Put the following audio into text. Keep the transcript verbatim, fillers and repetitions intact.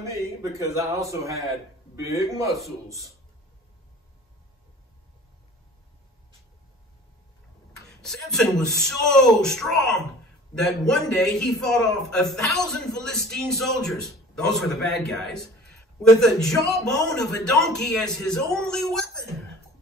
Me because I also had big muscles. Samson was so strong that one day he fought off a thousand Philistine soldiers. Those were the bad guys, with the jawbone of a donkey as his only weapon.